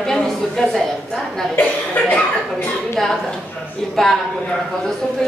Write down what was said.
Abbiamo visto Caserta, la Caserta, poi guidata, il parco che è una cosa stupenda.